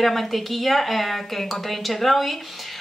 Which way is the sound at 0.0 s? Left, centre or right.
Centre.